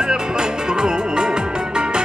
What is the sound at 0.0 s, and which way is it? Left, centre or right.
Music, centre.